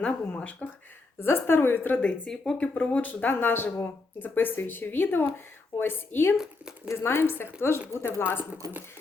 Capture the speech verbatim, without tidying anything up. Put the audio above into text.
На бумажках. За старою традицією, поки проводжу, да, наживо записуючи відео. Ось, і дізнаємося, хто ж буде власником.